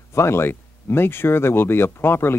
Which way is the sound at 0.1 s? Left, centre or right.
Left.